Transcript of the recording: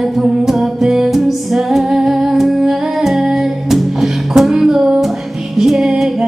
Pongo a pensar cuando llega.